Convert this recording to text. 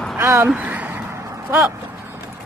Well,